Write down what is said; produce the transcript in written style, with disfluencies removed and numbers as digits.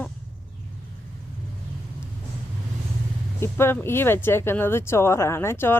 ഇപ്പം ഈ വെച്ചേക്കുന്നത് ചോറാണ്. ചോറ്.